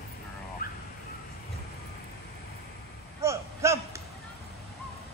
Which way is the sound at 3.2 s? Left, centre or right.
Centre.